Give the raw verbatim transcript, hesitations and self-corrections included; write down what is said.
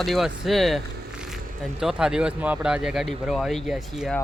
દિવસ છે અને ચોથા દિવસમાં આપણે આજે ગાડી ભરવા આવી ગયા છીએ. આ.